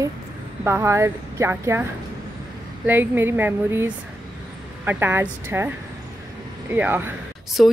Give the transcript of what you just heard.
बाहर क्या क्या लाइक मेरी मेमोरीज अटैच्ड है। या सो।